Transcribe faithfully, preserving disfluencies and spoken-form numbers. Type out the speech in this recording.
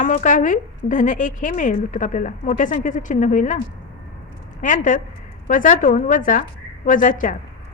त्यामुळे काय होईल? धन एक हे मिळेल उत्तर आपल्याला. मोठ्या संख्येचं चिन्ह होईल ना. यानंतर वजा दोन वजा वजा चार.